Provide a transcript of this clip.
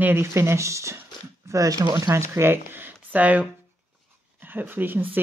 Nearly finished version of what I'm trying to create. So hopefully you can see.